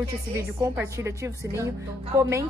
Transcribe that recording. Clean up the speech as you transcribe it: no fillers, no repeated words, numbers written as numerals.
Curte esse vídeo, compartilha, ativa o sininho, comente.